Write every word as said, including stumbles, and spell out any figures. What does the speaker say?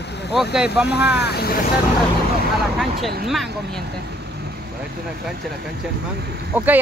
Ok, vamos a ingresar un ratito a la cancha del Mango, mi gente. Para una cancha, la cancha del Mango. Ok.